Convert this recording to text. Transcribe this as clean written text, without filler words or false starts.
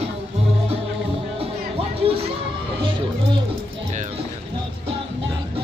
What you say? Yeah.